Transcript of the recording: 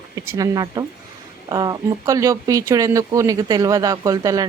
చూపించిన అన్నట్టు. ముక్కలు చూపించుడు ఎందుకు నీకు తెలియదా కొలతలు?